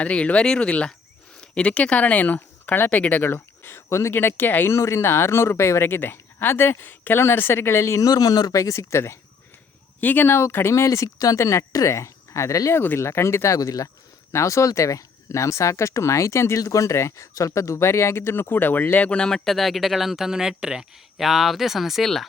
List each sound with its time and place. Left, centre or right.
0.0 s speech: centre; by 4.1 s left
4.1 s speech: left
4.7 s speech: left
8.0 s speech: left
10.0 s speech: left
12.7 s speech: left
13.0 s speech: left
13.6 s speech: left
14.3 s speech: left
16.6 s speech: left
19.1 s speech: centre